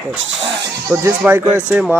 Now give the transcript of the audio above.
तो जिस भाई को ऐसे माल।